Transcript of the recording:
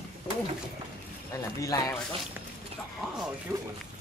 Đây là villa mà có cỏ hồi trước.